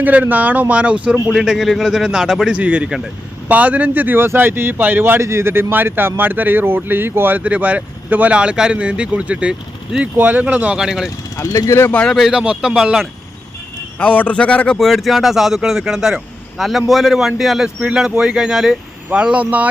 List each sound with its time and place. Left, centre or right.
0.0 s speech: right
1.1 s speech: centre
10.2 s speech: right
10.8 s speech: centre
11.3 s speech: left
11.9 s speech: centre
12.3 s speech: centre
14.0 s speech: left
14.8 s speech: centre